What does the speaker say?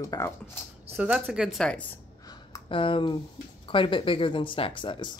About. So that's a good size. Quite a bit bigger than snack size.